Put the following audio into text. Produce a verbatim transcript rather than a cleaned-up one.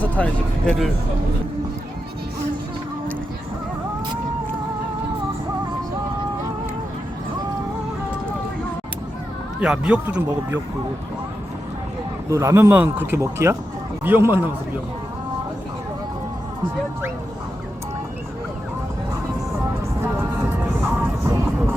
타야지 배를. 야, 미역도 좀 먹어, 미역도. 너 라면만 그렇게 먹기야? 미역만 남았어, 미역.